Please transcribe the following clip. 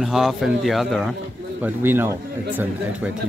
Half and the other, but we know it's an 8-way team.